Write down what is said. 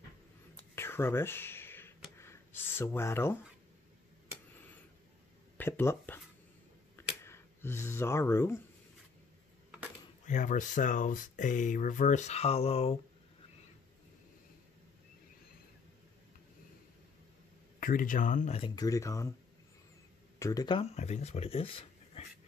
Trubbish, Swaddle, Piplup, Zaru. We have ourselves a reverse holo Druddigon, I think Druddigon, I think that's what it is.